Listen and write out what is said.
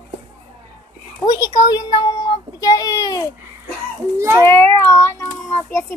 Uy, ikaw yung nangungopia eh. Sir, nangungopia si